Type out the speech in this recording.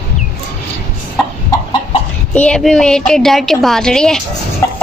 ये अभी मेरे से डर के भाग रही है।